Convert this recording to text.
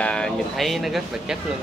Nhìn thấy nó rất là chất luôn.